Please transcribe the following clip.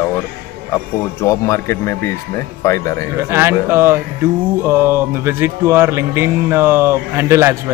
और आपको job market में भी इसमें फ़ायदा रहेगा। And do visit to our LinkedIn handle as well.